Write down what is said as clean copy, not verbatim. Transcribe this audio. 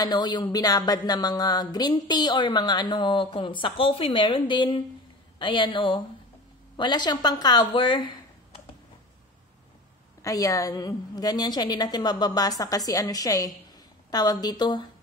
Ano, yung binabad na mga green tea or mga ano, kung sa coffee meron din. Ayan oh. Wala siyang pang-cover. Ayan. Ganyan siya. Hindi natin mababasa kasi ano siya eh. Tawag dito.